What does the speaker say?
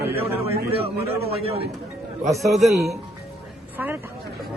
വാസ്തവത്തിൽ.